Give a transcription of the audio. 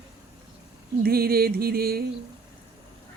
ধীরে ধীরে।